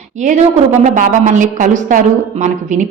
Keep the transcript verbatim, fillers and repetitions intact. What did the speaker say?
ఏదో ఒక రూపంలో బాబా మనల్ని కలుస్తారు, మనకు విని.